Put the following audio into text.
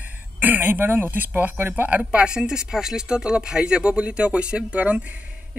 এইবাৰো ন'টিছ প্ৰকাশ কৰিব। আৰু পাৰ্চেণ্টেজ ফাৰ্ষ্ট লিষ্টত অলপ হাই যাব বুলি তেওঁ কৈছে, কাৰণ।